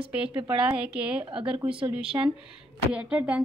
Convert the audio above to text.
Page पे पढ़ा है कि अगर कोई solution greater than.